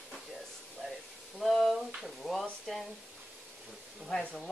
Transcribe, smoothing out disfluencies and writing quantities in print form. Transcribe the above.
Just let it flow to Rawlston, who has a